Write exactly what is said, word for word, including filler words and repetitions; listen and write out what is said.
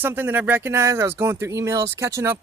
Something that I've recognized, I was going through emails, catching up.